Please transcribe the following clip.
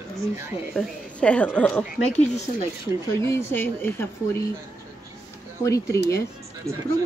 Say hello. Make your selection. So you say it's a 40, 43, yes?